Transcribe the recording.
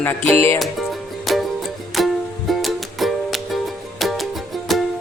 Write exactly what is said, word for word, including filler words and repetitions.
કિલ્લે.